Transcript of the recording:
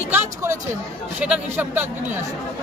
কাজ করেছেন সেটার হিসাবটা আজকে নিয়ে আসুন।